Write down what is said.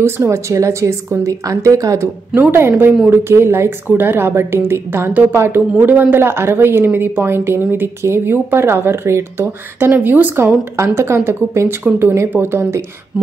వ్యూస్ను వచ్చేలా చేసుకుంది. అంతేకాదు 183K likes కూడా రాబట్టింది. దాంతోపాటు 368.8K view per hour రేట్తో తన వ్యూస్ కౌంట్ అంతకంతకు పెంచుకుంటూనే పోతోంది.